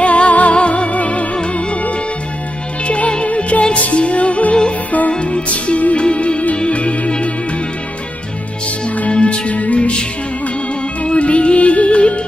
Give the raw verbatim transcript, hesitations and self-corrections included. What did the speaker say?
阵阵秋风起，相聚少离。